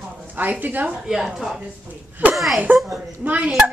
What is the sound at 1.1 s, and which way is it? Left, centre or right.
A woman's voice, centre.